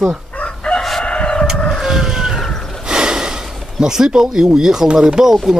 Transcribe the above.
Насыпал и уехал на рыбалку.